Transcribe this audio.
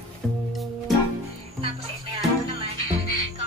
Tapos si Esmeralda naman.